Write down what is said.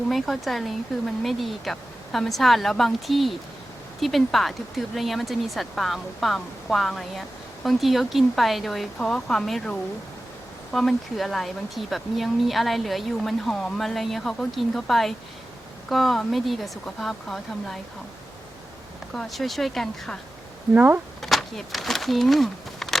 ไม่เข้าใจเลยคือมันไม่ดีกับธรรมชาติแล้วบางที่ ที่เป็นป่าทึบๆอะไรเงี้ยมันจะมีสัตว์ป่าหมูป่าหมูกวางอะไรเงี้ย บางทีเขากินไปโดยเพราะว่าความไม่รู้ ว่ามันคืออะไรบางทีแบบยังมีอะไรเหลืออยู่มันหอมมันอะไรเงี้ยเขาก็กินเข้าไป ก็ไม่ดีกับสุขภาพเขาทำร้ายเขา ก็ช่วยๆกันค่ะ เนาะ เก็บไปทิ้ง